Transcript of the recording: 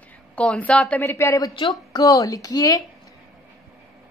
कौन सा आता है मेरे प्यारे बच्चों? क। लिखिए।